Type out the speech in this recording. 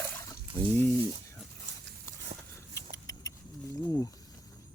นี่ อู้